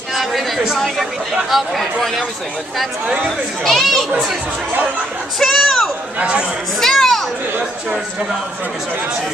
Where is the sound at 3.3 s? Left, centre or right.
Centre.